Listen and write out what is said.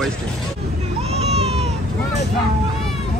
Wasted. One at a time.